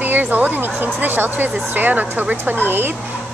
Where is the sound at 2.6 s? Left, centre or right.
Right.